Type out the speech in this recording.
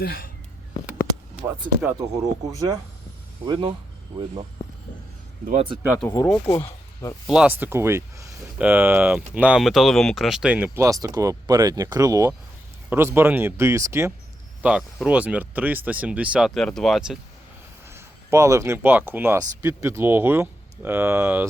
25-го року вже. Видно? Видно. 25-го року. Пластиковий, на металевому кронштейні пластикове переднє крило, розборні диски. Так, розмір 370 R20. Паливний бак у нас під підлогою.